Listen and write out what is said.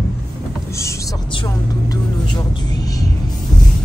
Je suis sortie en doudoune aujourd'hui.